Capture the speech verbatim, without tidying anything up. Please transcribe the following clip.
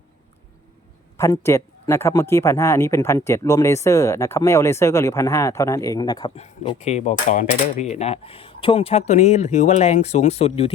พันเจ็ดนะครับเมื่อกี้พันห้าอันนี้เป็นพันเจ็ดรวมเลเซอร์นะครับไม่เอาเลเซอร์ก็เหลือพันห้าเท่านั้นเองนะครับโอเคบอกต่อไปเด้อพี่นะช่วงชักตัวนี้ถือว่าแรงสูงสุดอยู่ที่